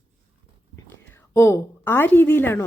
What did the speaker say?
ഓ, ആ രീതിയിലാണോ?